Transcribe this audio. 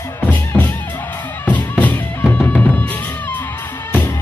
(no speech)